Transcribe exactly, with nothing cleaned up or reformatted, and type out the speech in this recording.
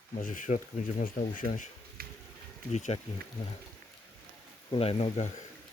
Może w środku będzie można usiąść. Dzieciaki na hulajnogach.